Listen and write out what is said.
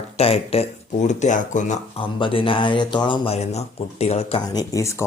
കറക്റ്റായിട്ട് പൂർത്തിയാക്കുന്ന 50,000-ത്തോളം വരുന്ന കുട്ടികൾക്കാണ് ഈ.